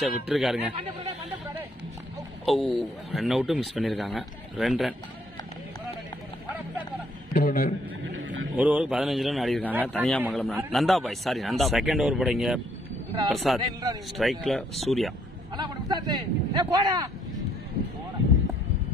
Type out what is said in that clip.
விட்டுருக்காருங்க. ஓ, run அவுட்டும் miss பண்ணியிருக்காங்க. 2 run. ஒரு ஓவருக்கு 15 ரன் ஆடி இருக்காங்க. தனியாமங்கலம் நந்தா பாய், sorry Nanda. Second over போடைங்க Prasad, ஸ்ட்ரைக்ல Surya.